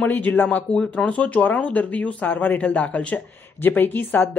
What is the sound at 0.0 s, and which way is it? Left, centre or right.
Speech, left.